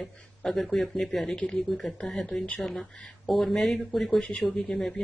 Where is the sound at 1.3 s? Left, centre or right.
Centre.